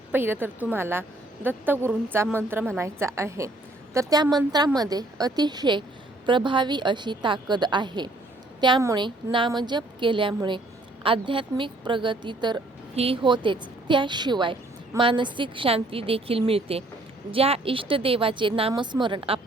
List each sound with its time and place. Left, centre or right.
0.1 s a woman's voice: centre